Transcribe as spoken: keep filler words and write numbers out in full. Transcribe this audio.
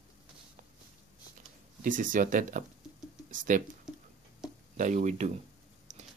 This is your third step that you will do.